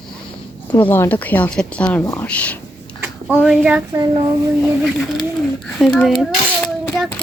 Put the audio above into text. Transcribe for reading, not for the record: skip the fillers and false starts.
Buralarda kıyafetler var. Oyuncakların olduğu yere gidelim mi? Evet. Burada oyuncak.